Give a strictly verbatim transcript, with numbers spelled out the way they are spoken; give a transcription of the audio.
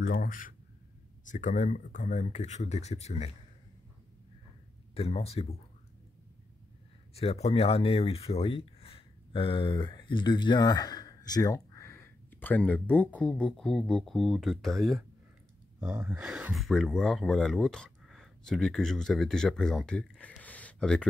Blanche, c'est quand même, quand même quelque chose d'exceptionnel. Tellement c'est beau. C'est la première année où il fleurit. Euh, il devient géant. Ils prennent beaucoup, beaucoup, beaucoup de taille. Hein, vous pouvez le voir, voilà l'autre, celui que je vous avais déjà présenté, avec le